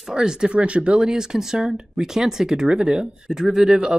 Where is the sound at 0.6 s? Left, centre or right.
Right.